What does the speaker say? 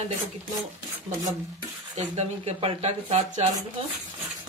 देखो कितना मतलब एकदम ही के पलटा के साथ चाल रहा।